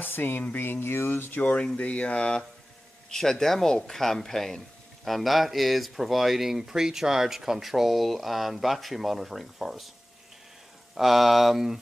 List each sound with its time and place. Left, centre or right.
0.0 s speech: left
0.6 s speech: left
1.4 s speech: left
3.1 s speech: centre
11.0 s speech: centre